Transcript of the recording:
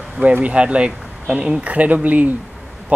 Where we had like an incredibly